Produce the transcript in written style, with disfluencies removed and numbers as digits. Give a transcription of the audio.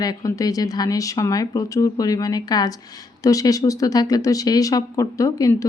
এখন তো এই যে ধানের সময় প্রচুর পরিমাণে কাজ, তো সে সুস্থ থাকলে তো সেই সব করতো, কিন্তু।